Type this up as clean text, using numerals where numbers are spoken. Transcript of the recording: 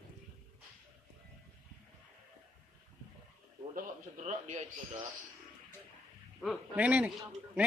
Udah nggak bisa gerak dia itu udah. Nih, nih, nih. Nih.